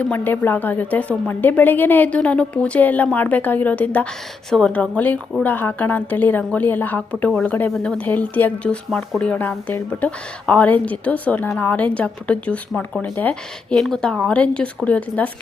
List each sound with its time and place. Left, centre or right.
0.0 s a woman's voice: left
8.0 s speech: left
10.0 s a woman's voice: centre
13.7 s a woman's voice: centre